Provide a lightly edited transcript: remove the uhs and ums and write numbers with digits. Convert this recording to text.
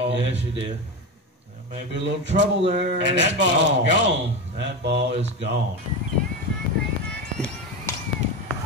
Yes, you did. There may be a little trouble there. And that ball is gone. That ball is gone.